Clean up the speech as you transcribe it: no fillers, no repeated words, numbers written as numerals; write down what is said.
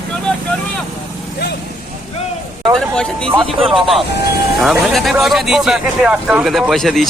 পয়সা দিয়েছি কলকাতায়। হ্যাঁ ভাই। কলকাতায় পয়সা দিয়েছে। কলকাতায় পয়সা দিয়েছি।